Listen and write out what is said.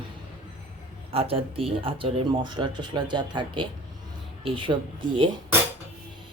আচার দিই, আচারের মশলা টশলা যা থাকে এইসব দিয়ে।